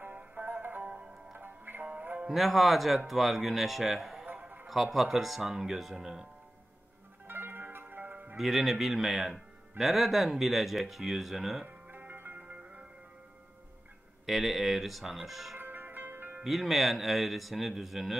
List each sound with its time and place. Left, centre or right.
0.0 s music: right
0.5 s music: right
2.2 s speech: centre
7.2 s zither: right
8.4 s speech: centre
11.9 s music: right
12.4 s music: right
14.2 s speech: centre
15.5 s music: right
16.4 s speech: centre